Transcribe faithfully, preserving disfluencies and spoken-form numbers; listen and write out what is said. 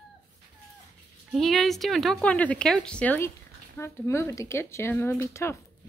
What are you guys doing? Don't go under the couch, silly. I'll have to move it to get you, and it'll be tough.